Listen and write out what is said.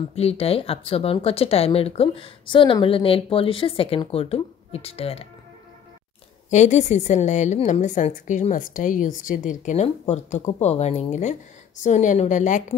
കംപ്ലീറ്റായി absorb ആവാൻ കുറച്ച് time എടുക്കും. സോ നമ്മൾ nail polish second കോട്ടും ഇട്ടിട്ട് വരാം. ഏത് സീസണിലായാലും നമ്മൾ സൺസ്ക്രീൻ മസ്റ്റായി യൂസ് ചെയ്തിരിക്കണം പുറത്തൊക്കെ പോവുകയാണെങ്കിൽ. സോ ഞാനിവിടെ ലാക്മേ.